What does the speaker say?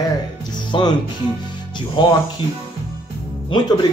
De funk, de rock. Muito obrigado.